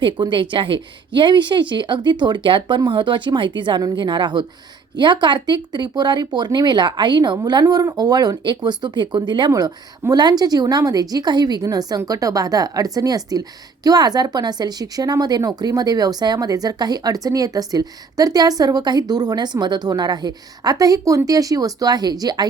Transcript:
फेकून द्यायची आहे, याविषयीची अगदी थोडक्यात पण महत्त्वाची माहिती जाणून घेणार आहोत. या कार्तिक त्रिपुरारी पौर्णिमेला आईनं मुलांवरून ओवाळून एक वस्तू फेकून दिल्यामुळं मुलांच्या जीवनामध्ये जी काही विघ्न, संकट, बाधा, अडचणी असतील किंवा आजारपण असेल, शिक्षणामध्ये, नोकरीमध्ये, व्यवसायामध्ये जर काही अडचणी येत असतील तर त्या सर्व काही दूर होण्यास मदत होणार आहे. आता ही कोणती अशी वस्तू आहे जी आई